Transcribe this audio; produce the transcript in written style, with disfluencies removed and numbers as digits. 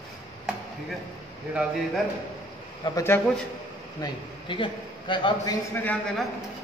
ठीक है, ये डाल दिया इधर। अब बचा कुछ नहीं, ठीक है। अब विंग्स में ध्यान देना।